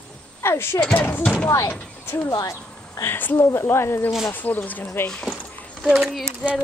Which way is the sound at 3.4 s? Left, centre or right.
Left.